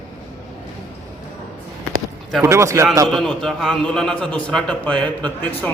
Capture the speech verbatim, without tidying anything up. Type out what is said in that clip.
कुठे बसले आता आपण? आंदोलन होतं. हा आंदोलनाचा दुसरा टप्पा आहे. प्रत्येक सोमवारी.